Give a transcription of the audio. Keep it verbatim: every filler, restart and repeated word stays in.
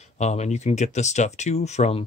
Um, and you can get this stuff too from